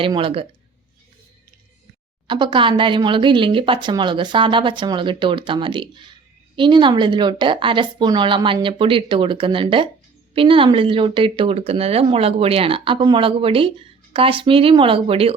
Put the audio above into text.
മുളക്. അപ്പോൾ കാന്താരി മുളക് ഇല്ലെങ്കിൽ പച്ചമുളക്, സാധാ പച്ചമുളക് ഇട്ട് കൊടുത്താൽ മതി. ഇനി നമ്മളിതിലോട്ട് അര സ്പൂണോളം മഞ്ഞൾപ്പൊടി ഇട്ട് കൊടുക്കുന്നുണ്ട്. പിന്നെ നമ്മളിതിലോട്ട് ഇട്ട് കൊടുക്കുന്നത് മുളക് പൊടിയാണ്. അപ്പോൾ മുളക് പൊടി കാശ്മീരി മുളക് പൊടി.